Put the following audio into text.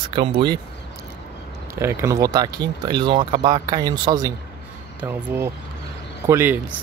Cambuí, que eu não vou estar aqui, então eles vão acabar caindo sozinhos. Então eu vou colher eles.